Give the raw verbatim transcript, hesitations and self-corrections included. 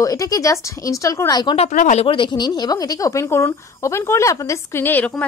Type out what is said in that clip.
তো এটাকে just install করুন, আইকনটা আপনারা ভালো করে দেখে নিন এবং এটাকে ওপেন করুন। ওপেন করলে আপনাদের স্ক্রিনে এরকম।